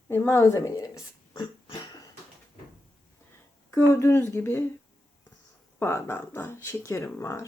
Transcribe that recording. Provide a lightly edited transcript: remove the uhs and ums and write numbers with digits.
Ve malzemelerimiz. Gördüğünüz gibi bardağımda şekerim var.